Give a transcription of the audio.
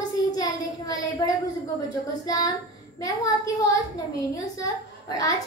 मसीही चैनल देखने वाले बड़े बुजुर्गों बच्चों को सलाम। मैं हूं आपकी होस्ट नमीन यूसुफ और आज।